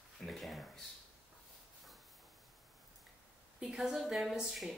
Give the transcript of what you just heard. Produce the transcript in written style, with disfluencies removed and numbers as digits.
In the canneries. Because of their mistreatment.